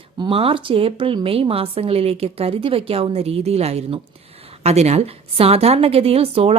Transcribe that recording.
March, April, May മാസങ്ങളിലേക്ക് കരുതി വയ്ക്കാവുന്ന രീതിയിലായിരുന്നു. അതിനാൽ സാധാരണഗതിയിൽ സോളാർ